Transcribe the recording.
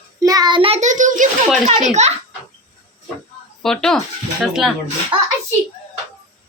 नाही तर तुमची फोटो काढू का? फोटो कसला? अशी.